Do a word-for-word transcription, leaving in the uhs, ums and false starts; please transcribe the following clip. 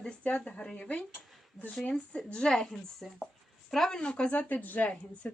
П'ятдесят гривень джинси, джегінси. Правильно казати джегінси.